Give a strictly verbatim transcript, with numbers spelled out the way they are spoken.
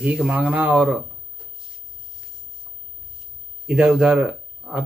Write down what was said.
भीख मांगना और इधर उधर।